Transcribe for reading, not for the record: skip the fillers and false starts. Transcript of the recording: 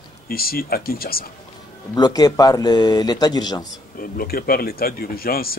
Ici à Kinshasa. Bloqué par l'état d'urgence. Bloqué par l'état d'urgence.